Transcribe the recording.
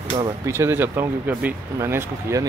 पीछे से चलता हूँ क्योंकि अभी मैंने इसको किया नहीं।